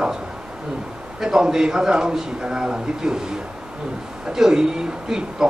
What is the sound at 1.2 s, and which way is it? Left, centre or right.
Speech, centre.